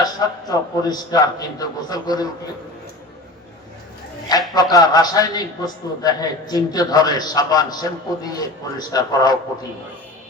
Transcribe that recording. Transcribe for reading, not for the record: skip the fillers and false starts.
স্বচ্ছ পরিষ্কার, কিন্তু গোসল করে উঠলে এক প্রকার রাসায়নিক বস্তু দেহে চিমটে ধরে, সাবান শ্যাম্পু দিয়ে পরিষ্কার করাও কঠিন।